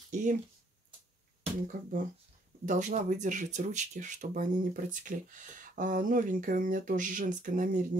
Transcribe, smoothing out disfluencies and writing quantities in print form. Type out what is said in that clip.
И, ну, как бы должна выдержать ручки, чтобы они не протекли. Новенькая у меня тоже «Женское намерение».